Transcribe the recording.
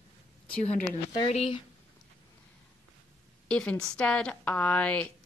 230. If instead I